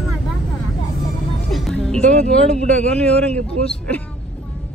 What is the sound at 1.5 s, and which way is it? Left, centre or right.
Music, centre.